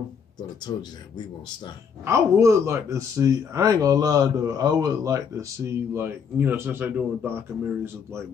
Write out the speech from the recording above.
Thought I told you that we won't stop. I would like to see, I ain't gonna lie though, I would like to see, like, you know, since they're doing documentaries of like